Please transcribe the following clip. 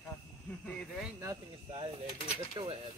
Dude, there ain't nothing inside of there, dude. Let's go ahead.